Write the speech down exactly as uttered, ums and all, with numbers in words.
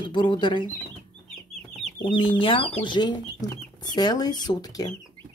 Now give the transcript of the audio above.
Брудеры у меня уже целые сутки.